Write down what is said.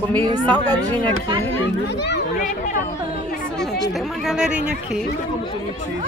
Comi um salgadinho aqui. Isso, gente, tem uma galerinha aqui.